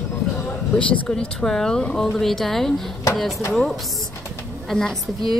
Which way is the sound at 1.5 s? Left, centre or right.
Centre.